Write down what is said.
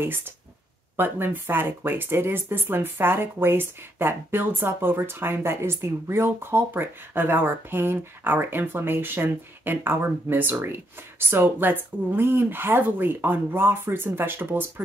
Waste, but lymphatic waste. It is this lymphatic waste that builds up over time that is the real culprit of our pain, our inflammation, and our misery. So let's lean heavily on raw fruits and vegetables.